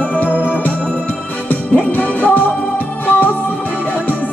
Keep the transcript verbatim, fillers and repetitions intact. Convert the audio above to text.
백년도 못 살면서.